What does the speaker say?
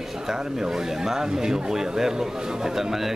Visitarme o llamarme, yo voy a verlo, de tal manera.